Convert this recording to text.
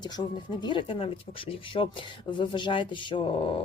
Якщо ви в них не вірите, навіть якщо ви вважаєте, що